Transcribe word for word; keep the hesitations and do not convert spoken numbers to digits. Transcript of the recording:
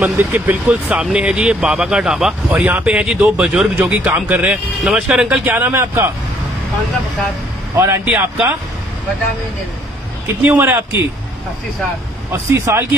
मंदिर के बिल्कुल सामने है जी ये बाबा का ढाबा और यहाँ पे है जी दो बुजुर्ग जो कि काम कर रहे हैं। नमस्कार अंकल, क्या नाम है आपका? प्रसाद। और आंटी आपका? कितनी उम्र है आपकी? अस्सी साल। अस्सी साल की।